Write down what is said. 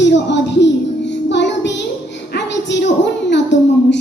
চির অধীর, বলবীর, আমি চির উন্নত মম।